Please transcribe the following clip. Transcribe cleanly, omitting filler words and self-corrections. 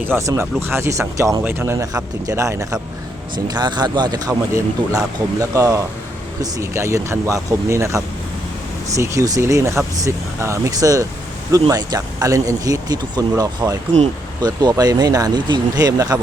ก็สำหรับลูกค้าที่สั่งจองไว้เท่านั้นนะครับ ถึงจะได้นะครับ สินค้าคาดว่าจะเข้ามาเดือนตุลาคม แล้วก็พฤศจิกายนธันวาคมนี้นะครับ CQ Series นะครับ มิกเซอร์รุ่นใหม่จาก Allen and Heath ที่ทุกคนรอคอย เพิ่งเปิดตัวไปไม่นานนี้ที่กรุงเทพนะครับ